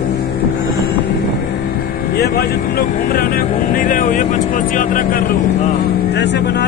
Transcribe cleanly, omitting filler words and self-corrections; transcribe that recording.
ये भाई जो तुम लोग घूम रहे हो ना, घूम नहीं रहे हो, ये पंचकोशी यात्रा कर रहे हो। जैसे बना।